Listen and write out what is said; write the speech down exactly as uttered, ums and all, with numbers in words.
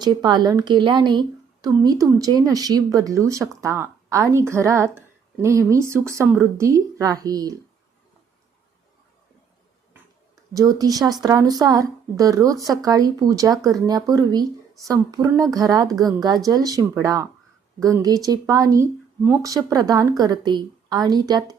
चे पालन केल्याने तुम्ही तुमचे नशीब बदलू शकता आणि घरात नेहमी सुख समृद्धी राहील. ज्योतिषशास्त्रानुसार दररोज सकाळी पूजा करण्यापूर्वी संपूर्ण घरात गंगाजल शिंपडा. गंगेचे पाणी मोक्ष प्रदान करते आणि त्यात.